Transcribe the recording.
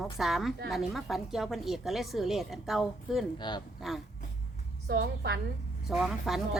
63บัดนี้มาฝันเกี่ยวเพิ่นอีกก็เลยซื้อเลขอันเก่าขึ้น ครับ จ้ะ สองฝัน สองฝันก็